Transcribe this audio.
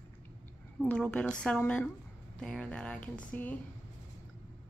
A little bit of settlement there that I can see.